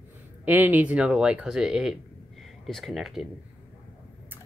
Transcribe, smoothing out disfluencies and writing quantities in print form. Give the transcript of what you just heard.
And it needs another light because it disconnected.